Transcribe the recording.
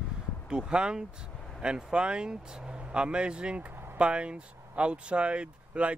To hunt and find amazing pines outside like.